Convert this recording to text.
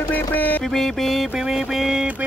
Beep, beep, beep, beep, beep, beep, beep.